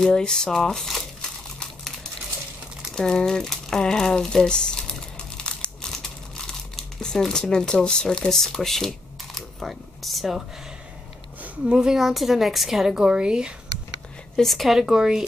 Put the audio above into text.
Really soft. Then I have this Sentimental Circus Squishee fun. So, moving on to the next category. This category